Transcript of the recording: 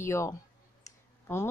Ó. Vamos.